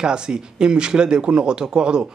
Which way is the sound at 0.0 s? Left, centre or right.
Right.